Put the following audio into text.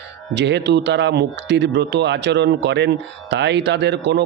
যেহেতু তারা মুক্তির ব্রত আচরণ করেন, তাই তাদের কোনো